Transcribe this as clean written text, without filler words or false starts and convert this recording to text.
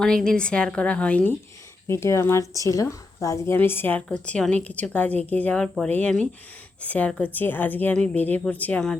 অনেক দিন শেয়ার করা হয়নি, ভিডিও আমার ছিল, তো আজকে আমি শেয়ার করছি। অনেক কিছু কাজ এগিয়ে যাওয়ার পরেই আমি শেয়ার করছি। আজকে আমি বেরিয়ে পড়ছি আমার।